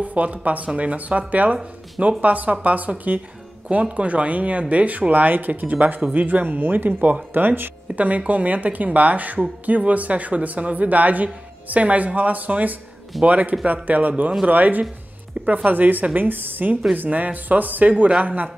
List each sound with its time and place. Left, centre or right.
0.0 s speech: right
7.3 s a woman's voice: right
7.9 s a woman's voice: right